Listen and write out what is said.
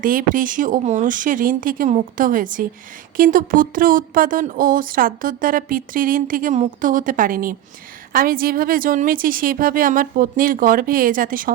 দেব, ঋষি ও মনুষ্যের ঋণ থেকে মুক্ত হয়েছি, কিন্তু পুত্র উৎপাদন ও শ্রাদ্ধ দ্বারা পিতৃঋণ থেকে মুক্ত হতে পারিনি। আমি যেভাবে জন্মেছি সেইভাবে আমার পত্নীর গর্ভে যাতে